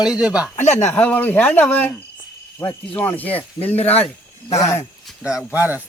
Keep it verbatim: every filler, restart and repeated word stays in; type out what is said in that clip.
વળી જઈ બા. એટલે નહા વાળું હે ને હવે વસ્તી જોણ છે મિલ મિરાજ. ઉભા.